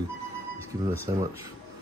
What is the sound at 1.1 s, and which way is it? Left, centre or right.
Speech, centre.